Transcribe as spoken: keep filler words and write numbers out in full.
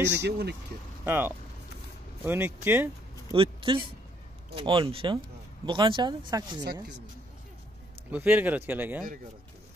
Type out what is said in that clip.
Eniga o'n ikki. Ha. o'n ikki o'ttiz oltmish, ha? Bu qanchadi? sakkiz ming. sakkiz ming. Bu перегородка larga. Перегородка.